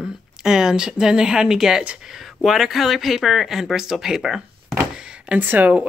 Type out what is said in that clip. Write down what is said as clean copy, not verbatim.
And then they had me get watercolor paper and Bristol paper. And so